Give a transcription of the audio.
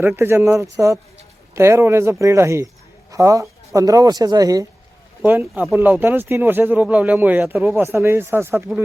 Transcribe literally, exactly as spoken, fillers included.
रक्तचंदनाचा तयार होण्याचा पिरियड आहे हा पंधरा वर्षाचा आहे, पण आपण लावतानाच तीन वर्षाचं रोप लावल्यामुळे आता रोप असतानाही सात सात फूट.